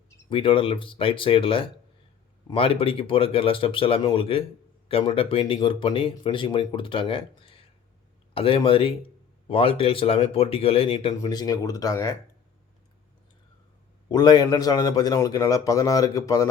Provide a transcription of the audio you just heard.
வீட்டோட left right சைடில் மாடிப்படிக்கு போகிற எல்லா ஸ்டெப்ஸ் எல்லாமே உங்களுக்கு கம்ப்ளீட்டாக பெயிண்டிங் ஒர்க் பண்ணி ஃபினிஷிங் பண்ணி கொடுத்துட்டாங்க. அதே மாதிரி வால் டைல்ஸ் எல்லாமே போர்ட்டிகோலே நீட் அண்ட் ஃபினிஷிங்கில் கொடுத்துட்டாங்க. உள்ள என்ட்ரன்ஸ் ஆனது பார்த்தீங்கன்னா உங்களுக்கு நல்லா 16க்கு 16.